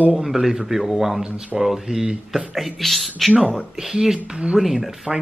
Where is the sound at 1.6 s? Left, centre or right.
Centre.